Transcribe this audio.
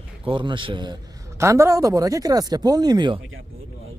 Ko'rinishi. Qandaroqda bor aka, краска полный mi yo'q?